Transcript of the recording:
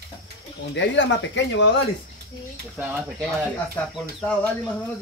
Donde hay era más pequeño, ¿va, Dalis? Sí. Estaba más pequeño, Dalis. Hasta por el estado Dalis más o menos.